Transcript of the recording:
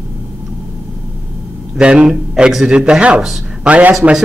Then exited the house. I asked my